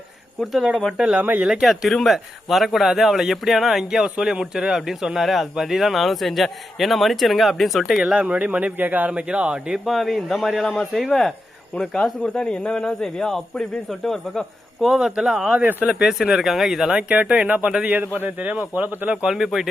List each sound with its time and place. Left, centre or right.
0.9 s speech: centre
1.2 s a man's voice: right
1.6 s a man's voice: centre
7.9 s speech: centre
8.2 s a man's voice: right
9.0 s speech: right
9.8 s a man's voice: centre
14.8 s speech: centre
15.5 s speech: right
15.9 s a man's voice: centre
16.9 s speech: right
17.8 s a man's voice: right
19.2 s a man's voice: centre